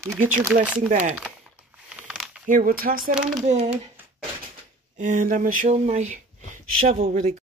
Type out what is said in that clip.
You get your blessing back. Here, we'll toss that on the bed. And I'm going to show my shovel really